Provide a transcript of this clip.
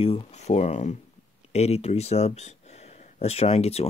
You for 83 subs. Let's try and get to